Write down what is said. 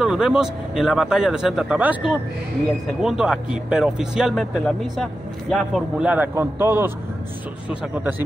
Los vemos en la batalla de Centla Tabasco y el segundo aquí, pero oficialmente la misa ya formulada con todos sus acontecimientos.